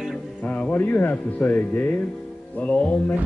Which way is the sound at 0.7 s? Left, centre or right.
Left.